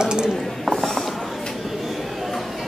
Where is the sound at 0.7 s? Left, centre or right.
Centre.